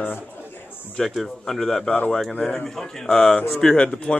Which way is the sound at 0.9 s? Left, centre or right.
Centre.